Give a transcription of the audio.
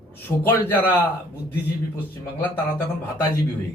সকল যারা বুদ্ধিজীবী পশ্চিমবাংলা, তারা তো এখন ভাতাজীবী হয়ে।